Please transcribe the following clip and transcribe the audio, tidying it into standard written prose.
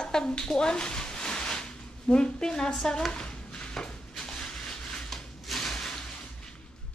Tagkuan. Mulpin asa ra.